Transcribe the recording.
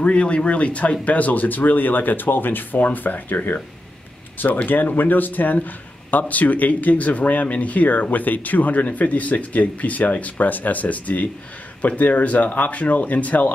Really, really tight bezels. It's really like a 12-inch form factor here. So again, Windows 10, up to 8 gigs of RAM in here with a 256 gig PCI Express SSD. But there's optional Intel